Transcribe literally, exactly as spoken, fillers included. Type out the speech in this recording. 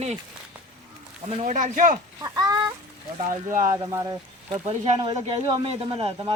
અમે નોટ આલશો? હા. નોટ આલજો. આ તમારે કોઈ પરેશાન હોય તો કહેજો, અમે તમને તમારે.